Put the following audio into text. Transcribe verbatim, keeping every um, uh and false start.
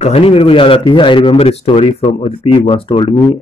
कहानी मेरे को याद आती है। I remember story from Udupi once told me.